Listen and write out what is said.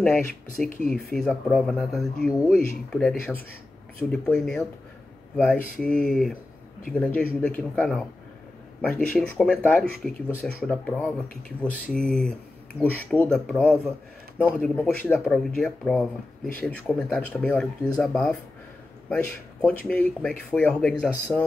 Unesp. Você que fez a prova na data de hoje e puder deixar seu depoimento, vai ser de grande ajuda aqui no canal. Mas deixe aí nos comentários o que que você achou da prova, o que que você gostou da prova. Não, Rodrigo, não gostei da prova, odiei a prova. Deixe aí nos comentários também a hora do desabafo. Mas conte-me aí como é que foi a organização.